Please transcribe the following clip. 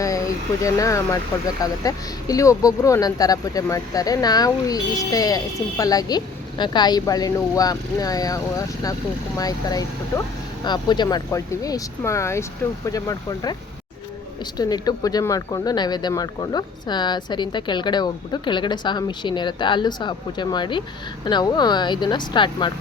ಈ ಪೂಜೆನ ಮಾಡ್ಕೊಳ್ಬೇಕಾಗುತ್ತೆ. ಇಲ್ಲಿ ಒಬ್ಬೊಬ್ಬರು ಒಂದೊಂದು ಥರ ಪೂಜೆ ಮಾಡ್ತಾರೆ. ನಾವು ಇಷ್ಟೇ ಸಿಂಪಲ್ಲಾಗಿ ಕಾಯಿ, ಬಾಳೆಹಣ್ಣು, ಹೂವು, ಅರಿಶಿನ, ಕುಂಕುಮ ಈ ಥರ ಇಟ್ಬಿಟ್ಟು ಪೂಜೆ ಮಾಡ್ಕೊಳ್ತೀವಿ. ಇಷ್ಟು ಪೂಜೆ ಮಾಡಿಕೊಂಡ್ರೆ, ಇಷ್ಟನ್ನಿಟ್ಟು ಪೂಜೆ ಮಾಡಿಕೊಂಡು, ನೈವೇದ್ಯ ಮಾಡಿಕೊಂಡು ಸರಿ ಅಂತ ಕೆಳಗಡೆ ಹೋಗ್ಬಿಟ್ಟು, ಕೆಳಗಡೆ ಸಹ ಮಿಷಿನ್ ಇರುತ್ತೆ, ಅಲ್ಲೂ ಸಹ ಪೂಜೆ ಮಾಡಿ ನಾವು ಇದನ್ನು ಸ್ಟಾರ್ಟ್.